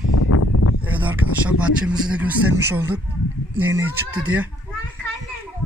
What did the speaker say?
Evet arkadaşlar, bahçemizi de göstermiş olduk. Ne ne çıktı diye.